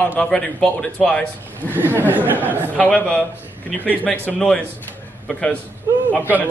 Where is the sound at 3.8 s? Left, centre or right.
Centre.